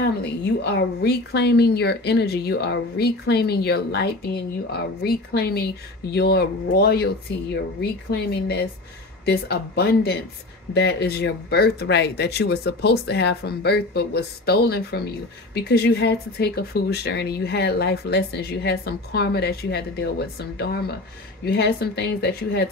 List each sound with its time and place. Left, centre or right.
0.2 s speech: left